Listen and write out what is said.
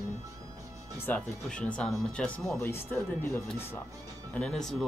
He started pushing his hand on my chest more, but he still didn't deliver the slap. And then this